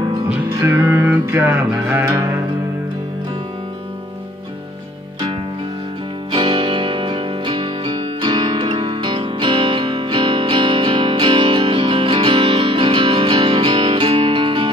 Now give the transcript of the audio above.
Of Sir Galahad.